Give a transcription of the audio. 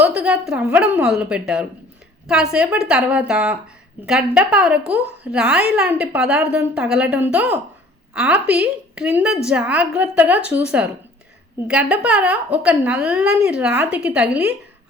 లోతుగా త్రవ్వడం మొదలుపెట్టారు. కాసేపటి తర్వాత గడ్డపారకు రాయి లాంటి పదార్థం తగలటంతో ఆపి క్రింద జాగ్రత్తగా చూశారు. గడ్డపార ఒక నల్లని రాతికి తగిలి.